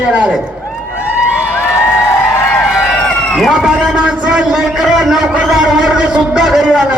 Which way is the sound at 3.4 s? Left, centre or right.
Centre.